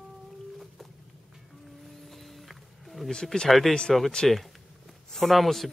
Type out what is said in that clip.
여기 숲이 잘 돼 있어, 그치? 소나무 숲.